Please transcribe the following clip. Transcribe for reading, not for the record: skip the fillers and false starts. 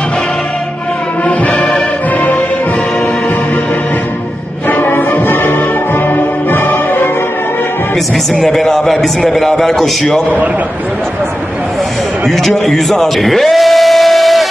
Bizimle beraber koşuyor. Yüzü ve.